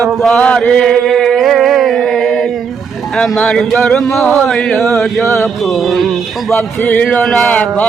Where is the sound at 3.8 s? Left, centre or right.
Centre.